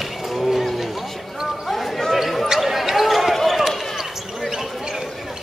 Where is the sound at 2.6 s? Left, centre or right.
Centre.